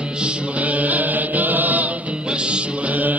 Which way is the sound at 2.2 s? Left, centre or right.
Right.